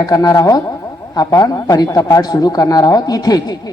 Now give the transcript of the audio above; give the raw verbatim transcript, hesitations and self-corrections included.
करणार आहोत आपण? परित्तपाठ सुरू करणार आहोत इथेच.